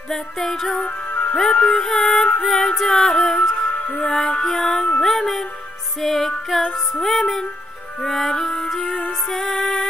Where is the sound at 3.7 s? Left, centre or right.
Left.